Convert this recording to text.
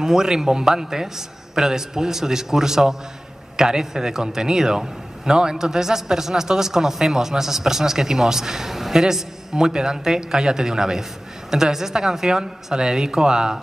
Muy rimbombantes, pero después su discurso carece de contenido, ¿no? Entonces esas personas, todos conocemos, ¿no? Esas personas que decimos, eres muy pedante, cállate de una vez. Entonces esta canción se la dedico a